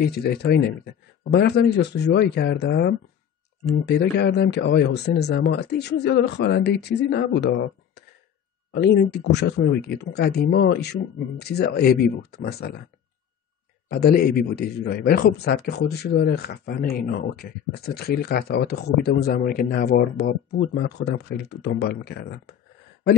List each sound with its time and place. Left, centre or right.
0.0 s speech: left
13.8 s speech: left